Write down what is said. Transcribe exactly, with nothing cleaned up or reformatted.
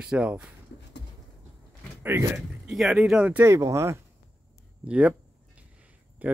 Yourself. You got, you got to eat on the table, huh? Yep.